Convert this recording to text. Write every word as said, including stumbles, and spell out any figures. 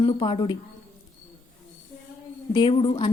పాడుడి. దేవుడు.